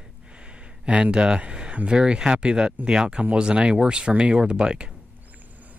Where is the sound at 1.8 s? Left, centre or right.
Centre.